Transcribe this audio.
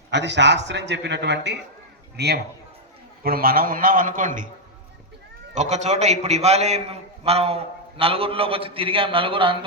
అది శాస్త్రం చెప్పినటువంటి నియమం. ఇప్పుడు మనం ఉన్నాం అనుకోండి ఒక చోట, ఇప్పుడు ఇవాళే మనం నలుగురిలోకి వచ్చి తిరిగాం, నలుగురు.